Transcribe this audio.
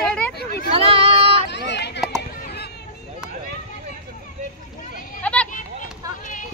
चला.